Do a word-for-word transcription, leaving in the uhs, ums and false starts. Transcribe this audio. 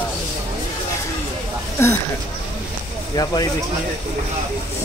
यहाँ पर ही देखिए।